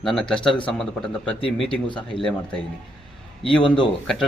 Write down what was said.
ನನ್ನ ಕ್ಲಸ್ಟರ್ಗೆ ಸಂಬಂಧಪಟ್ಟಂಥ ಪ್ರತಿ ಮೀಟಿಂಗು ಸಹ ಇಲ್ಲೇ ಮಾಡ್ತಾಯಿದ್ದೀನಿ. ಈ ಒಂದು ಕಟ್ಟಡ.